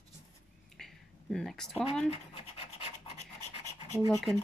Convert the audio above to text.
Next one. Looking